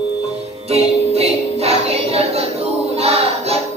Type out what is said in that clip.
धिक धिक धागे।